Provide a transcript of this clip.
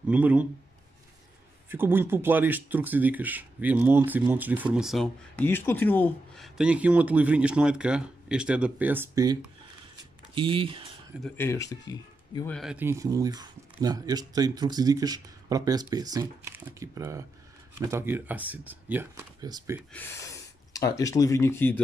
Número 1. Ficou muito popular este truques e dicas. Havia montes e montes de informação. E isto continuou. Tenho aqui um outro livrinho. Este não é de cá. Este é da PSP. E é este aqui. Eu tenho aqui um livro. Não, este tem truques e dicas para a PSP, sim. Aqui para Metal Gear Acid. Yeah, PSP. Ah, este livrinho aqui.